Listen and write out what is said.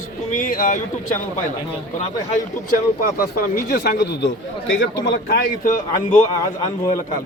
तुम्ही YouTube channel पाहिला, पण आता हा युट्यूब चॅनल पाहत असताना मी जे सांगत होतो त्याच्यात तुम्हाला काय इथं अनुभव आज अनुभवायला का?